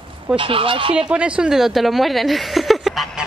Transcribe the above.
Pues igual si le pones un dedo te lo muerden.